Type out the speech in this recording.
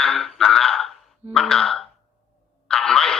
นั่นละ มันก็กันไว้